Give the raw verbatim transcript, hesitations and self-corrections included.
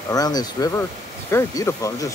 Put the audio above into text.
Around this river. It's very beautiful. I'm just